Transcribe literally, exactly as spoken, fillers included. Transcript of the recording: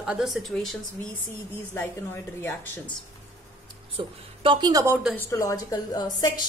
Other situations we see these lichenoid reactions. So talking about the histological uh, section.